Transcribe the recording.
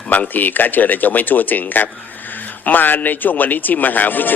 บางทีการเชิญอาจจะไม่ทั่วถึงครับ มาในช่วงวันนี้ที่มหาวิทยา